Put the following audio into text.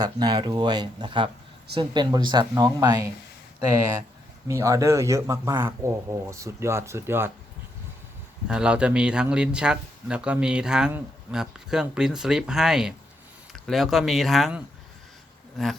ทนารวยนะครับ ซึ่งเป็นบริษัทน้องใหม่ แต่มีออเดอร์เยอะมากๆ โอ้โห สุดยอดสุดยอด เราจะมีทั้งลิ้นชัก แล้วก็มีทั้งนะเครื่องปริ้นสลิปให้ แล้วก็มีทั้ง นะ